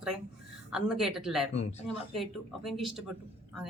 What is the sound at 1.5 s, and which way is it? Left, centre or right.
Speech, left.